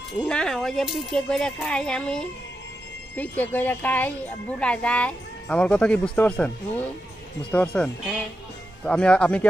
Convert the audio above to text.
না, ওই যে বিকে করে খাই আমি, বিকে করে খাই, বুড়া যায়। আমার কথা কি বুঝতে পারছেন? হুম। বুঝতে পারছেন? হ্যাঁ। তো আমি কি